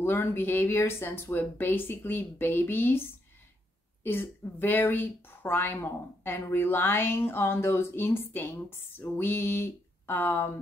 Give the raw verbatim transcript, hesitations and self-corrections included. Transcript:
Learned behavior since we're basically babies is very primal, and relying on those instincts, we um,